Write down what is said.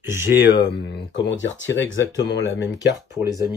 J'ai, comment dire, tiré exactement la même carte pour les amis.